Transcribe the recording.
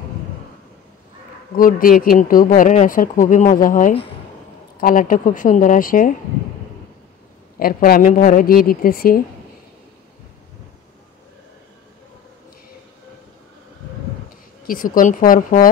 গুড় দিয়ে কিন্তু বড়ের আচার খুবই মজা হয়, কালারটা খুব সুন্দর আসে। এরপর আমি বড় দিয়ে দিতেছি। কিছুক্ষণ পর পর।